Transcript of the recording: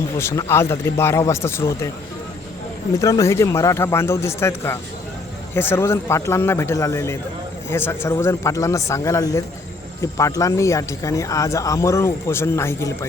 उपोषण आज रात्री 12 वाजता सुरू होते. मित्रांनो, हे जे मराठा बांधव दिसत आहेत का, हे सर्वजण पाटलांना भेटायला आलेले आहेत. हे सर्वजण पाटलांना सांगायला आलेले आहेत की पाटलांनी या ठिकाणी आज आमरण उपोषण नाही केले पाहिजे.